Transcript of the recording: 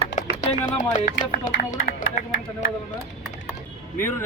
ముఖ్యంగా మా హెచ్ఎఫ్ తరఫున కూడా మీకు ప్రత్యేకమైన ధన్యవాదాలు. మీరు.